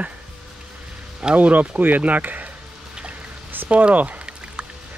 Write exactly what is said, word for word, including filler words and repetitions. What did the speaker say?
A urobku jednak sporo.